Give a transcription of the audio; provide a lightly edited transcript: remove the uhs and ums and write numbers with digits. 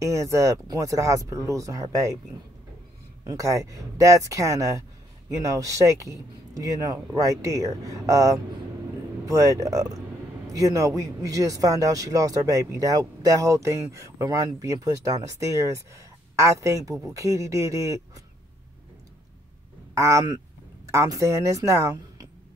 Ends up going to the hospital, losing her baby. Okay, that's kind of, you know, shaky, you know, right there. But you know, we just found out she lost her baby. That whole thing with Ronnie being pushed down the stairs, I think Boo Boo Kitty did it. I'm saying this now.